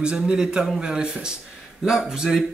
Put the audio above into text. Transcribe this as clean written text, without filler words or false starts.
Vous amenez les talons vers les fesses. Là, vous allez